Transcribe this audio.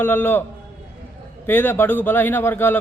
పేద బడుగు బలహీన వర్గాల.